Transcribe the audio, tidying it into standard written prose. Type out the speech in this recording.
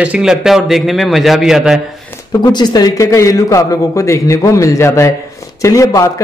Interesting लगता है और देखने में मजा भी आता है। तो कुछ इस तरीके का ये लुक आप लोगों को देखने को मिल जाता है। चलिए बात।